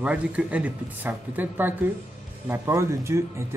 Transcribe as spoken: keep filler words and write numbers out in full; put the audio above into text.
On va dire qu'elles ne savent peut-être pas que la parole de Dieu est